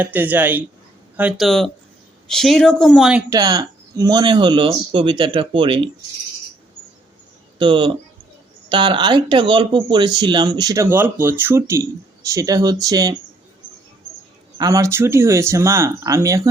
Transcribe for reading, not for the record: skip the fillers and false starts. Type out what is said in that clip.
যাই, হয়তো সেই রকম অনেকটা মনে হলো কবিতাটা পড়ে। তো তার আরেকটা গল্প পড়েছিলাম, সেটা গল্প ছুটি। সেটা হচ্ছে, আমার ছুটি হয়েছে মা, আমি এখন।